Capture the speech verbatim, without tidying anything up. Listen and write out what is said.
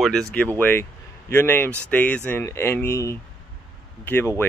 For this giveaway, your name stays in any giveaway.